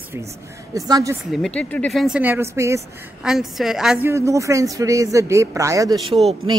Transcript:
It's not just limited to defense and aerospace. And as you know, friends, today is the day prior the show opening.